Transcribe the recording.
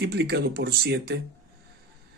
Multiplicado por 7.